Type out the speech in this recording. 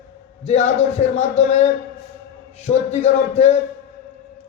যে আদর্শের মাধ্যমে সত্যিকার অর্থে।